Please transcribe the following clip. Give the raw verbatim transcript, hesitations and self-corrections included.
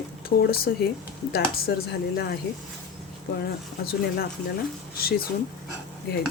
थोडंसं हे दाटसर झालेलं आहे, पण अजून याला आपल्याला शिजवून घ्यायचं.